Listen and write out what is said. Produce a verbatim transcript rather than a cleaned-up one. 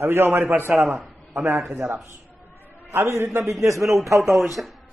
આવી જાઓ અમારી પાઠશાળામાં, અમે આઠ હજાર આપશું. આવી જ રીતના બિઝનેસમેનો ઉઠાવતા હોય છે.